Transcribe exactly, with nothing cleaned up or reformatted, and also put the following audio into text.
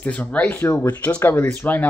This one right here, which just got released right now.